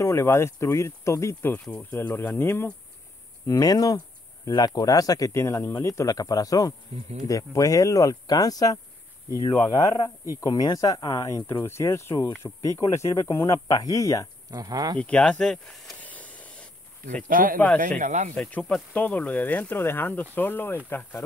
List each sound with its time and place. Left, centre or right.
0.0 s speech: left
1.6 s speech: centre
1.9 s speech: left
3.4 s speech: left
5.3 s speech: left
11.6 s speech: left
14.5 s speech: right
15.0 s speech: centre
16.0 s vehicle: centre
17.2 s speech: centre